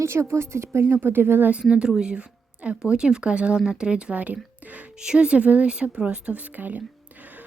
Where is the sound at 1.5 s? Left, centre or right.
Centre.